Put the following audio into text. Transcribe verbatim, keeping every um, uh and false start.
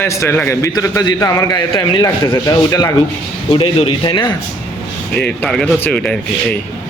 Style লাগে। ভিতরেরটা যেটা আমার গায়ে তো এমনি লাগতেছে, তা ওইটা লাগুক, ওইটাই ধরি, তাই না? এই টার্গেট হচ্ছে ওইটা আর কি। এই।